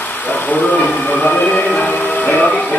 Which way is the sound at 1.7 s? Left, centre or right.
Left.